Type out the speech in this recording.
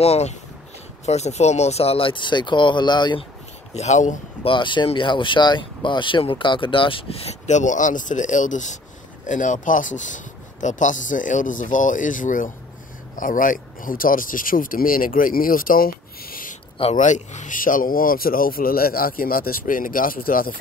First and foremost, I'd like to say call Hallelujah, Yahweh, Ba'ashem, Yahweh Shai, Ba'ashem, Rakakadash. Double honors to the elders and the apostles and elders of all Israel. All right, who taught us this truth, the men at Great Millstone. All right, Shalom to the hopeful elect. I came out there spreading the gospel throughout the